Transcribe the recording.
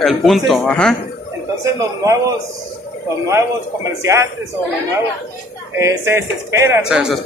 El punto, ajá. Entonces los nuevos comerciantes o los nuevos se desesperan, ¿no?